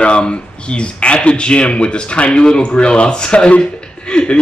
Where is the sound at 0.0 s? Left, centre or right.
Left.